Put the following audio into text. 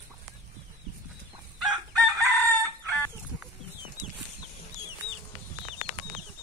(no speech)